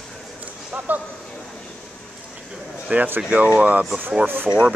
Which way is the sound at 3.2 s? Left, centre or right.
Right.